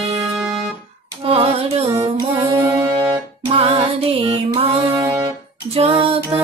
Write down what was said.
পরম মারে মা যত।